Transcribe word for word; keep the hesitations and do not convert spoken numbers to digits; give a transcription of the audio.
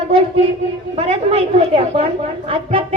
गोष्टी बऱ्याच माहीत होत्या, पण आज प्रत्येक.